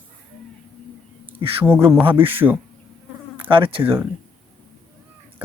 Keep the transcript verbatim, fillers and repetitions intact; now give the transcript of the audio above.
এই সমগ্র মহাবিশ্ব কার ইচ্ছে চলে?